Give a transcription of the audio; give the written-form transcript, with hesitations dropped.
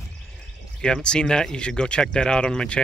If you haven't seen that, you should go check that out on my channel.